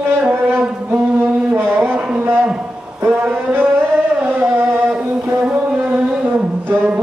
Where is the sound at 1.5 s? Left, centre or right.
Right.